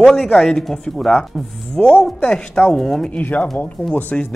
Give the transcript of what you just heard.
Vou ligar ele e configurar, vou testar o homem e já volto com vocês.